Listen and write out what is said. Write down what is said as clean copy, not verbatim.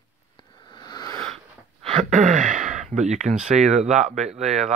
But you can see that that bit there,